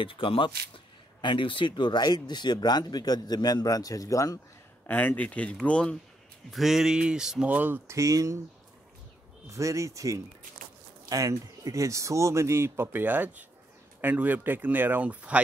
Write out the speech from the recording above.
Has come up, and you see to right this is a branch because the main branch has gone, and it has grown very small, thin, very thin, and it has so many papayas, and we have taken around 5.